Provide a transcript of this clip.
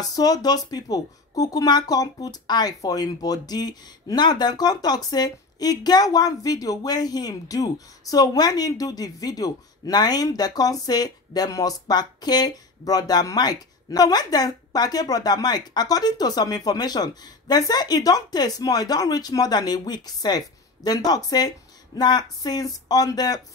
So those people kukuma come put eye for him body. Now dem come talk say e get one video wey him do. So when him do the video, na him dem come say dem must kpake Brother Mike. Now when dem kpake Brother Mike, according to some information, dem say e don take small, e don reach more than a week sef. Dem talk say na since on the